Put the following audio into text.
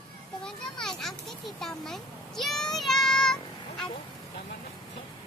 Teman-teman, aku di Taman Jurong. Taman apa?